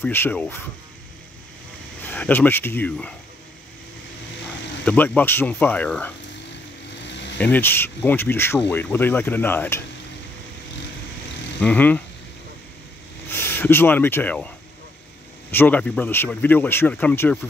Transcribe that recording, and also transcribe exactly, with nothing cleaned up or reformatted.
For yourself. That's a message to you. The black box is on fire, and it's going to be destroyed, whether you like it or not. Mm-hmm. This is Lionel M G T O W. That's all I got for you, brothers. So like the video, like, share, the commentary for